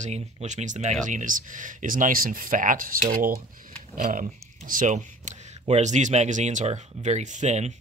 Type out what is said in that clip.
Which means the magazine is nice and fat. So whereas these magazines are very thin.